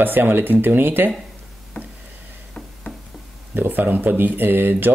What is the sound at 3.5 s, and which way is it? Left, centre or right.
Speech, right.